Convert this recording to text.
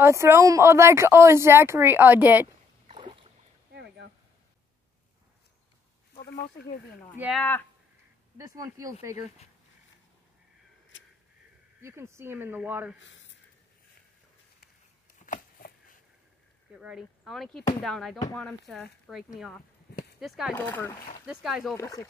Throw him like Zachary did. There we go. Well, they're mostly here to be annoying. Yeah. This one feels bigger. You can see him in the water. Get ready. I want to keep him down. I don't want him to break me off. This guy's over. This guy's over 6